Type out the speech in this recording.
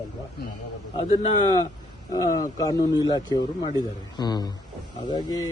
ಅಲ್ವಾ, ಅದನ್ನ ಕಾನೂನು ಇಲಾಖೆಯವರು ಮಾಡಿದ್ದಾರೆ. ಹಾಗಾಗಿ.